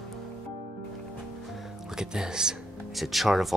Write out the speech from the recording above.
Look at this. It's a chart of